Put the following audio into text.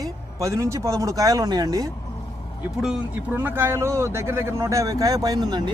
10 నుంచి 13 కాయలు ఉన్నాయండి. ఇప్పుడున్న కాయలు దగ్గర దగ్గర 150 కాయ పైన ఉందండి.